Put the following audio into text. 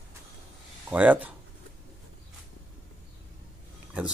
Correto? Redução.